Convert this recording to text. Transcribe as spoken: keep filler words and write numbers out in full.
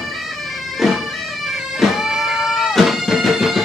(no speech)